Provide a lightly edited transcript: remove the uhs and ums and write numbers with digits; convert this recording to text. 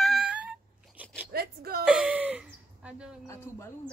Let's go. I don't know. A two balloon.